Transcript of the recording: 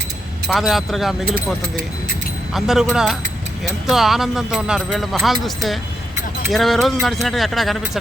పాదయాత్రగా మిగిలిపోతుంది. అందరూ కూడా ఎంతో ఆనందంతో ఉన్నారు. వీళ్ళ మొహాలు చూస్తే 20 రోజులు నడిచినట్టుగా ఎక్కడా కనిపించట్లేదు.